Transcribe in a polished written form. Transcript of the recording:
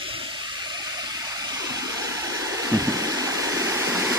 (no speech)